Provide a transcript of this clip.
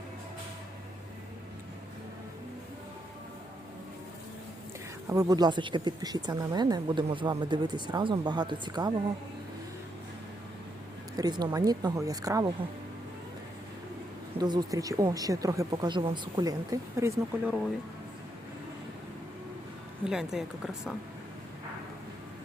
А ви, будь ласка, підпишіться на мене, будемо з вами дивитись разом багато цікавого, різноманітного, яскравого. До зустрічі. О, ще трохи покажу вам сукуленти різнокольорові. Гляньте, яка краса.